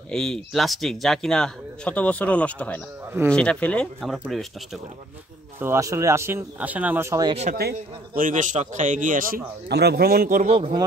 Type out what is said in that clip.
এই প্লাস্টিক যা কিনা শত বছরও নষ্ট হয় না, সেটা ফেলে আমরা পরিবেশ নষ্ট করি। তো আসলে আসেন আমরা সবাই একসাথে পরিবেশ রক্ষায় এগিয়ে আসি। আমরা ভ্রমণ করব, ভ্রমণ।